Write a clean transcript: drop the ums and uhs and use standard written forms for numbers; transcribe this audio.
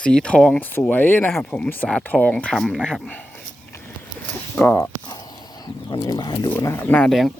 สีทองสวยนะครับ ผมสาทองคำนะครับ ก็ วันนี้มาดูนะครับหน้าแดง